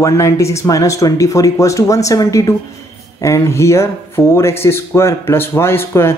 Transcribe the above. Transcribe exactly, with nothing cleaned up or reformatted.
one ninety-six minus twenty-four equals to one seventy-two, and here four x square plus y square.